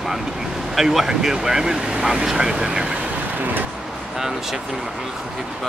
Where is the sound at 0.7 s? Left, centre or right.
Centre.